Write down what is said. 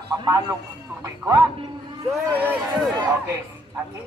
Mapalong ang tubig. Kuha? Okay. Ang